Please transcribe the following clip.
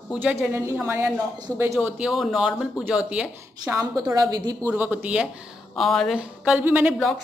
पूजा generally हमारे यहाँ सुबह जो होती है वो नॉर्मल पूजा होती है, शाम को थोड़ा विधि पूर्वक होती है। और कल भी मैंने ब्लॉग